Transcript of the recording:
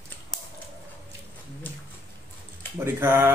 สวัสดีครับ